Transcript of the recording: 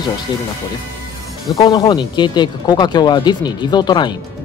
上しているんだそうです。向こうの方に消えていく高架橋はディズニーリゾートライン。